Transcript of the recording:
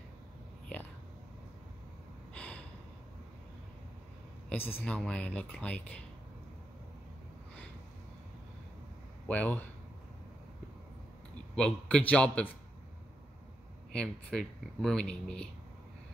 Yeah. This is not what I look like. Well, good job of him for ruining me.